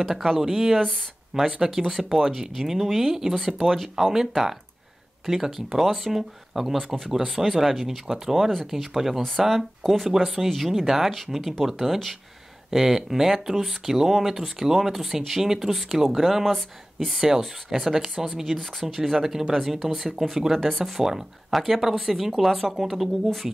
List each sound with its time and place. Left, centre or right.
0.0 s speech: centre
10.1 s speech: centre
16.4 s speech: centre
17.6 s speech: centre
18.9 s speech: centre